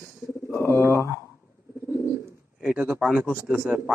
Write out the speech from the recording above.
এটা তো পানি খুঁজতেছে।